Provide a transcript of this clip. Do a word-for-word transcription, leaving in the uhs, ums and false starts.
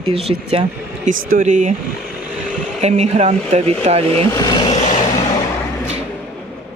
Із життя історії емігранта в Італії.